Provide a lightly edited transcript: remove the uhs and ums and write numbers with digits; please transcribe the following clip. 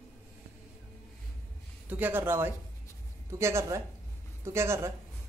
तू क्या कर रहा है भाई? तू क्या कर रहा है? तू क्या कर रहा है?